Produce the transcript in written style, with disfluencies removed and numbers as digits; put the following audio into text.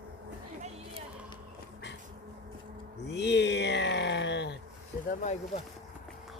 이야, 대담아 이거 봐.